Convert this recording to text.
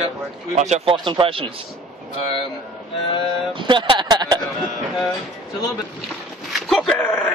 What's your first impressions? It's a little bit. Cookie!